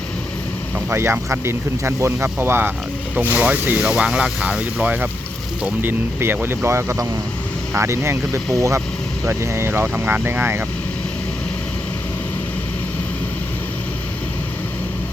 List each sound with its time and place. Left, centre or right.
0.9 s speech: right